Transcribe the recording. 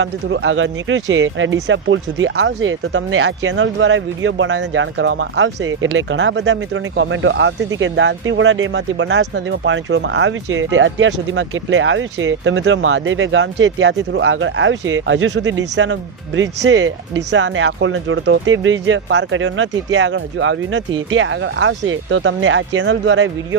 ગામથી થોડું આગળ નીકળ્યું છે અને ડીસા પુલ સુધી આવશે તો તમને આ ચેનલ દ્વારા વિડીયો બનાવીને જાણ કરવામાં આવશે. એટલે ઘણા બધા મિત્રોની કોમેન્ટો આવતી હતી કે દાંતીવાડા ડેમમાંથી બનાસ નદીમાં પાણી છોડવામાં આવ્યું છે, તે અત્યાર સુધીમાં કેટલે આવ્યું છે? તો મિત્રો, મહાદેવે ગામ છે ત્યાંથી થોડું આગળ આવ્યું છે. હજુ સુધી ડીસાનો બ્રિજ છે, ડીસા અને આખોલને જોડતો, તે બ્રિજ પાર કર્યો નથી, ત્યાં આગળ હજુ આવ્યું નથી. ત્યાં આગળ આવશે તો તમને આ ચેનલ દ્વારા વિડીયો.